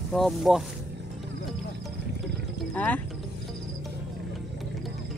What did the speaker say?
Roboh. Hah?